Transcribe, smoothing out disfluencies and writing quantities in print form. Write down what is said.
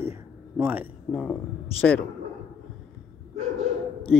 No hay, no, cero.